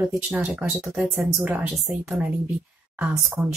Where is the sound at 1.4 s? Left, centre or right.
Centre.